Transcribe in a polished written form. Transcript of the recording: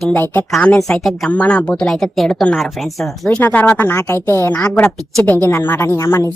కింద అయితే కామెంట్స్ అయితే గమ్మన బూతులు అయితే తిడుతున్నారు ఫ్రెండ్స్. చూసిన తర్వాత నాకు కూడా పిచ్చి దెంగింది అనమాట. నీ అమ్మ.